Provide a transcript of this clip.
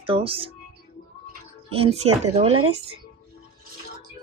Dos en 7 dólares.